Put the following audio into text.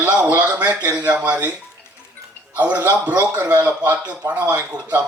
எல்லாம் உலகமே தெரிஞ்ச மாதிரி அவர் தான் புரோக்கர் வேலை பார்த்து பணம் வாங்கி கொடுத்தா.